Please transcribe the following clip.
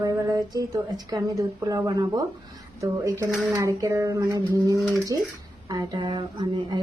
সবাই ভালো আছি। তো আজকে আমি দুধ পোলাও বানাবো। তো এখানে আমি নারকেল মানে ভেঙে নিয়েছি, আর এটা মানে।